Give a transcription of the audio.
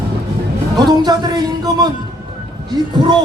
노동자들의 임금은 2%